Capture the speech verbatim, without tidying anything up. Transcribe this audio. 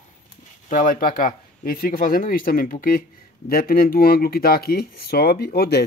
Pra lá e pra cá. Ele fica fazendo isso também, porque dependendo do ângulo que tá aqui, sobe ou desce.